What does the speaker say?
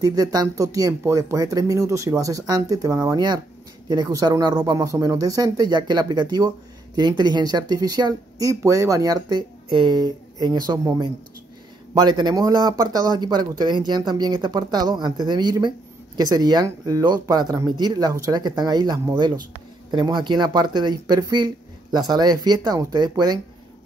De tanto tiempo, después de 3 minutos, si lo haces antes, te van a banear. Tienes que usar una ropa más o menos decente, ya que el aplicativo tiene inteligencia artificial y puede banearte en esos momentos. Vale, tenemos los apartados aquí para que ustedes entiendan también este apartado antes de irme, que serían los para transmitir las usuarias que están ahí, las modelos. Tenemos aquí en la parte de perfil la sala de fiesta, donde ustedes pueden